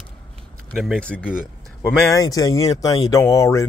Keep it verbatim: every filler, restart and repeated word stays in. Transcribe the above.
That makes it good. But man, I ain't telling you anything you don't already